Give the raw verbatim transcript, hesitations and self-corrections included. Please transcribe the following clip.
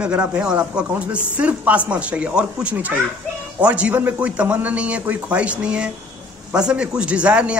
अगर आप हैं और आपको अकाउंट्स में सिर्फ पास मार्क्स चाहिए और कुछ नहीं चाहिए, और जीवन में कोई तमन्ना नहीं है, कोई ख्वाहिश नहीं है, बस हमें कुछ डिजायर नहीं है।